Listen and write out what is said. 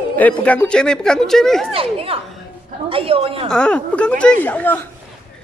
Eh, pegang kucing ni, pegang kucing ni. Tengok. Ayonya. Ah, pegang kucing. Ya Allah.